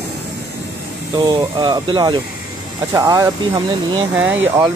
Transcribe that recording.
तो अब्दुल्ला आ जाओ। अच्छा आज अभी हमने लिए हैं ये।